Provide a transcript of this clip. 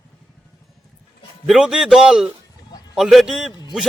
বিরোধী দল অলরেডি বুঝে।